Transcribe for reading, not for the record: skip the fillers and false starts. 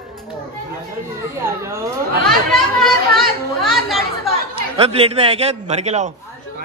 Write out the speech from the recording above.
Plate में है क्या? भर के लाओ।